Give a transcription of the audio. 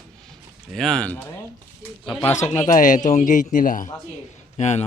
Ayan. Papasok na tayo. Ito ang gate nila. Ayan.